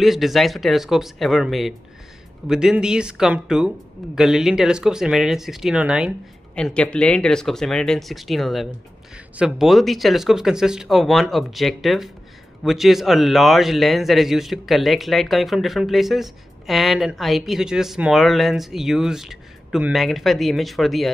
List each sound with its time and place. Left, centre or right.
0.0 s a man's voice: centre